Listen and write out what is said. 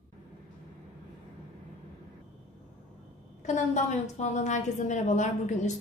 Kanalımdan ve mutfağımdan herkese merhabalar. Bugün